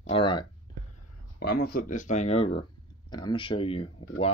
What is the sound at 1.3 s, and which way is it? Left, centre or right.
Speech, left.